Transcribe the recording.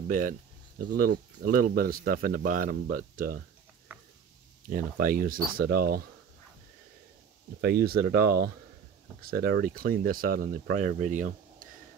Bit. There's a little bit of stuff in the bottom, but and if I use this at all, like I said, I already cleaned this out in the prior video.